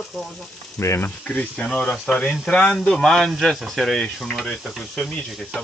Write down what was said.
Cosa. Bene. Cristian ora sta rientrando, mangia, stasera esce un'oretta con i suoi amici che sta.